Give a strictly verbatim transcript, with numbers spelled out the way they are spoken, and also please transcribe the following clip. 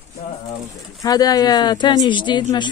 هذا تاني جديد ما.